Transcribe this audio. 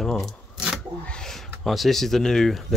Right, so this is the new